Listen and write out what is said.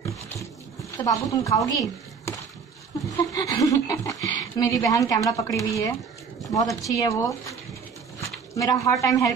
तो बाबू तुम खाओगी? मेरी बहन कैमरा पकड़ी हुई है, बहुत अच्छी है वो, मेरा हर टाइम हेल्प।